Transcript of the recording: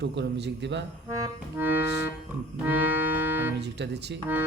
করে মিউজিক দিবা। আমি মিউজিকটা দিচ্ছি।